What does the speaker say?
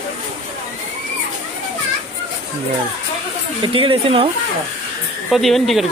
ल। ए, टिकट यसैमा हो? कति हो नि टिकट?